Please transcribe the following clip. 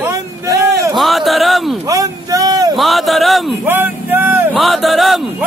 Mataram, Mataram, Mataram.